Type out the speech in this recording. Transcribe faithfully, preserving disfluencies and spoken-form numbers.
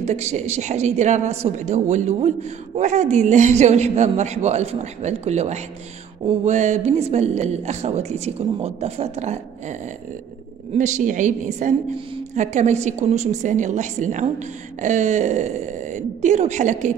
داك شي حاجة يديرها راسو بعدا هو الأول، وعادي لا جاو الحباب مرحبا الف مرحبا لكل واحد. وبالنسبة للاخوات اللي تيكونوا موظفات راه ماشي عيب الإنسان هكا ما تيكونوش مساني، الله يحسن العون، آه، ديروا بحال هكا.